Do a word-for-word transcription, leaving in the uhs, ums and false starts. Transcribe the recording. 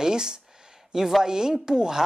E vai empurrar.